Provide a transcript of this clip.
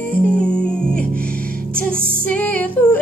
To see if